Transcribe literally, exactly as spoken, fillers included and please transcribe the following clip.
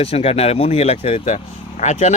घडणार आहे, म्हणून हे लक्षात यायचं. अचानक.